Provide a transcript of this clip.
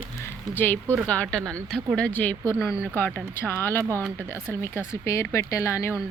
Jaipur cotton అంతా కూడా జైపూర్ నుండి కాటన్ చాలా బాగుంటుంది. అసలు మీకు అసలు పేరు పెట్టేలానే.